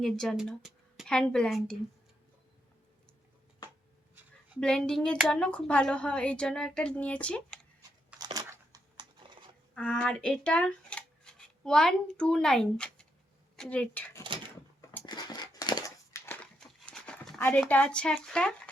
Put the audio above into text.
এর জন্য, হ্যান্ড ব্লেন্ডিংয়ের জন্য খুব ভালো হয়, এই জন্য একটা নিয়েছি। আর এটা 129 রেট। আর এটা আছে একটা।